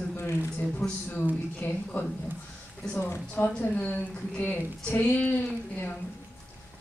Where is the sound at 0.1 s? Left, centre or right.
Left.